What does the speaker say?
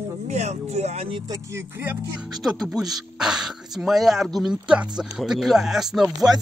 Аргументы, они такие крепкие, что ты будешь ахать. Моя аргументация такая основательная.